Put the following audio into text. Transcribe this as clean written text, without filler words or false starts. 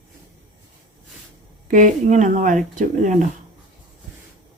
ഇങ്ങനെ ഒന്ന് വരച്ചു. ഇത് കണ്ടോ?